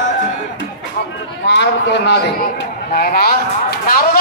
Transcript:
మారుతున్నది నాయనా. నారద.